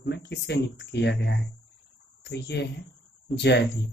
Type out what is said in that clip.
में किसे नियुक्त किया गया है? तो ये है जयदीप।